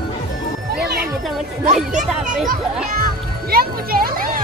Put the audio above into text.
要不然你这么紧张一个大杯子，忍不住了。